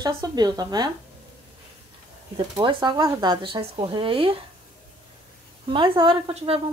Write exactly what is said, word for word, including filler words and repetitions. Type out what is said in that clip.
Já subiu, tá vendo? Depois só aguardar, deixar escorrer aí. Mas a hora que eu tiver vontade.